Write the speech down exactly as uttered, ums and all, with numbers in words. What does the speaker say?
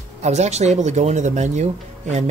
I was actually able to go into the menu and